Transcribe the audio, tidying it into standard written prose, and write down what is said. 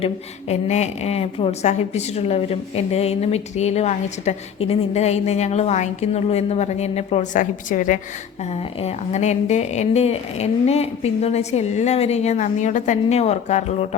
എന്നെ പ്രോത്സാഹിപ്പിച്ചിട്ടുള്ളവരും എന്റെ കയ്യിൽ നിന്ന് മെറ്റീരിയൽ വാങ്ങിച്ചിട്ട് ഇനി നിന്റെ കയ്യിൽ നിന്ന് ഞങ്ങൾ വാങ്ങിക്കുന്നുള്ളൂ എന്ന് പറഞ്ഞ് എന്നെ പ്രോത്സാഹിപ്പിച്ചവർ, അങ്ങനെ എന്നെ പിന്തുണച്ച എല്ലാവരെയും ഞാൻ നന്ദിയോടെ തന്നെ ഓർക്കാറുള്ളൂ കേട്ടോ.